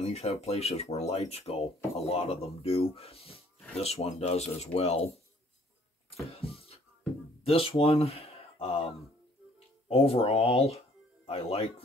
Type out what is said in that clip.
These have places where lights go. A lot of them do. This one does as well. This one, overall, I like.